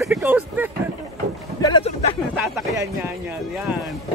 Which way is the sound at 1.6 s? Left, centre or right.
Centre.